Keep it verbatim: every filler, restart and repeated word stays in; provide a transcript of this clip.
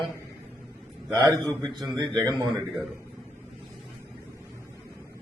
దారి చూపించింది జగన్మోహన్ రెడ్డి గారు.